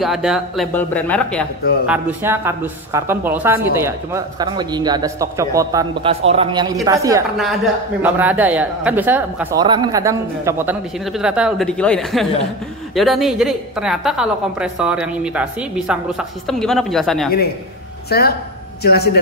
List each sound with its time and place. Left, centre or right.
0.0 s a woman's voice: centre
18.1 s speech: left